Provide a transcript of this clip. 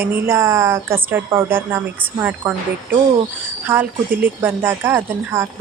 Vanilla custard ಪೌಡರ್ನ mix ಮಾಡ್ಕೊಂಡ್ಬಿಟ್ಟು ಹಾಲು ಕುದಿಲಿಕ್ಕೆ ಬಂದಾಗ ಅದನ್ನು.